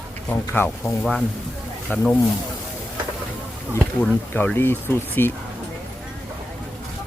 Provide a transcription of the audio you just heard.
ของข้าวของหวานขนม ญี่ปุ่นเกาหลีซูชิ